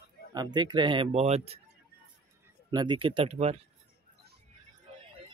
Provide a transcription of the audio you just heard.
आप देख रहे हैं बहुत नदी के तट पर।